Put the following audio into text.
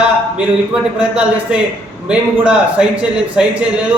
మీరు ఇటువంటి ప్రయత్నాలు చేస్తే మేము కూడా సహించలేదు.